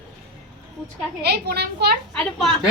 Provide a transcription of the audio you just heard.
ফুচকা খেয়ে। এই প্রণাম কর। আরে।